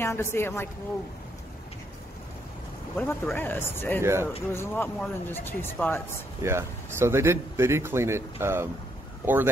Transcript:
Down to see it, I'm like, well, what about the rest? And there was a lot more than just two spots. Yeah. So they did clean it, or they